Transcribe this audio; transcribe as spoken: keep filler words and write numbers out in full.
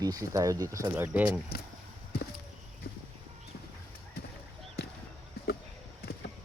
Busy tayo dito sa garden.